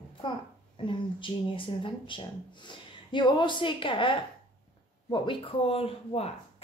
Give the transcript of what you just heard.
Quite an ingenious invention. You also get what we call wax.